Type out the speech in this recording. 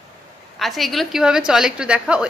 আচ্ছা, এগুলো কিভাবে চলে একটু দেখাও।